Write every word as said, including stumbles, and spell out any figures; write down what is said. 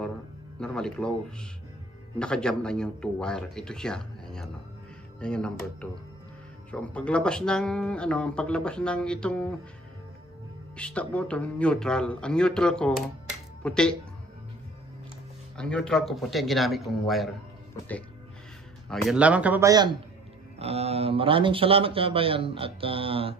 Normally close. Naka-jump na yung two wire. Ito siya. Ayan, oh. Yan yung number two. So, ang paglabas ng, ano, ang paglabas ng itong stop button, neutral. Ang neutral ko, puti. Ang neutral ko, puti. Ang ginamit kong wire, puti. Uh, yun lamang, kababayan. Uh, maraming salamat, kababayan, at uh,